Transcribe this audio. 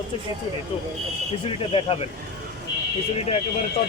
হচ্ছে খিচুড়ি, তো খিচুড়িটা দেখাবেন। খিচুড়িটা একেবারে।